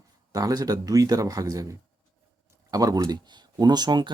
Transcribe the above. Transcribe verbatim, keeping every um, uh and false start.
তাহলে সেটা দুই দ্বারা ভাগ যাবে। আবার বলে দিই, কোনো সংখ্যা।